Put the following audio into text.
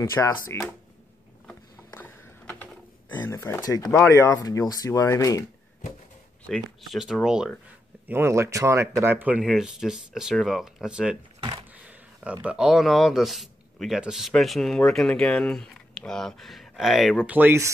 Chassis. And if I take the body off, you'll see what I mean. See, it's just a roller. The only electronic that I put in here is just a servo. That's it. But all in all, we got the suspension working again. I replaced